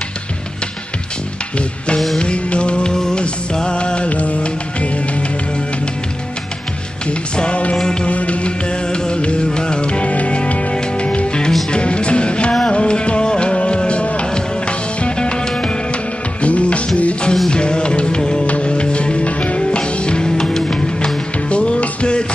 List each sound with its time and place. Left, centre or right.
2.1 s music: left
7.1 s music: left
8.1 s music: left